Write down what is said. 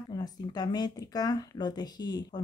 Una cinta métrica, lo tejí con